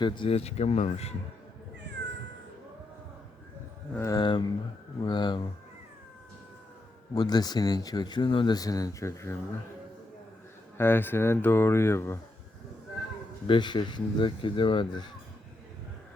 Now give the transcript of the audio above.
Çatıya çıkamamışsın. Bravo. Bu da senin çocuğun, o da senin çocuğun. Bak. Her sene doğuruyor bu. 5 yaşında kedi vardır.